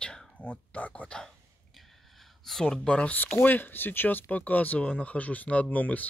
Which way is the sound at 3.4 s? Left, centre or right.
Left.